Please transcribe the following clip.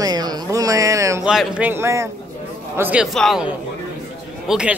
And blue man and white and pink man. Let's get following. We'll catch.